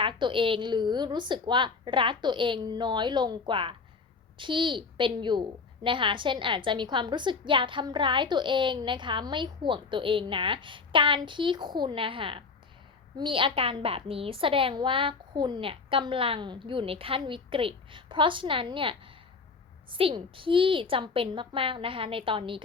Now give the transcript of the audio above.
รักตัวเองหรือรู้สึกว่ารักตัวเองน้อยลงกว่า ที่เป็นอยู่นะคะ เช่นอาจจะมีความรู้สึกอยากทำร้ายตัวเองนะคะ ไม่ห่วงตัวเองนะ การที่คุณนะคะ มีอาการแบบนี้แสดงว่าคุณเนี่ยกำลังอยู่ในขั้นวิกฤต เพราะฉะนั้นเนี่ย สิ่งที่จำเป็นมากๆนะคะในตอนนี้